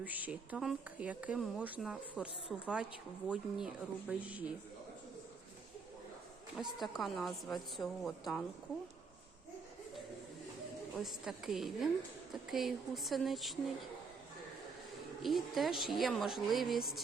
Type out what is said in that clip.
Танк, яким можна форсувати водні рубежі. Ось така назва цього танку. Ось такий він, такий гусеничний. І теж є можливість.